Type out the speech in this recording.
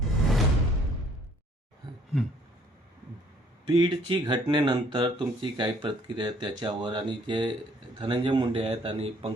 बीडची घटनेनंतर तुमची काय प्रतिक्रिया त्याच्यावर आणि जे धनंजय मुंडे आहेत आणि